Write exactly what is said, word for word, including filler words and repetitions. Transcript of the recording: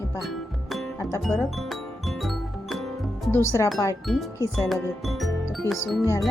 हे पहा, आता परत दुसरा पार्ट मी खिसायला घेते. तो खिसून घ्यायला.